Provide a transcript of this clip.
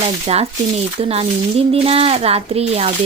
ಜಾಸ್ತಿನೇ ಇತ್ತು. ನಾನು ಹಿಂದಿನ ದಿನ ರಾತ್ರಿ ಯಾವುದೇ.